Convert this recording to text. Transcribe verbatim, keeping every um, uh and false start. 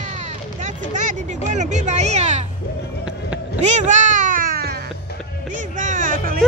Da cidade de Guanambi, Bahia. Viva! Viva! Falei.